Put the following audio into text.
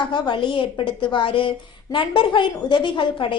வழி ஏற்படுத்துவாரு. நண்பர்களின் உதவிகள் கிடைக்கும்.